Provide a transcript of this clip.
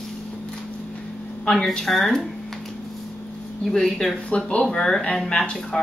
On your turn, you will either flip over and match a card.